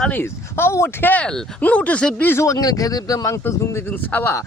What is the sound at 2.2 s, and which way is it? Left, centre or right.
Speech, left.